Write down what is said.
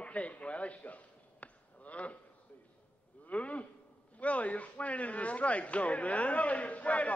Okay, boy, let's go. Willie, you're swinging into the strike zone, man. Willie, you're swinging.